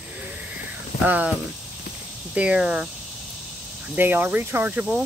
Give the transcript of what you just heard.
They are rechargeable.